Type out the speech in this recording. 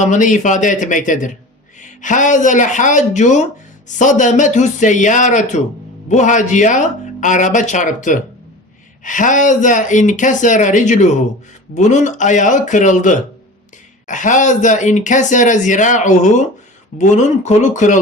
Anlamını ifade etmektedir. Hazel haccu sadamethu seyyaretu. Bu hacıya araba çarptı. Haza inkesere ricluhu. Bunun ayağı kırıldı. Haza inkesere zira'uhu. Bunun kolu kırıldı.